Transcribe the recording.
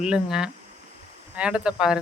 சொல்லுங்க. மேடத்தை பாருங்க.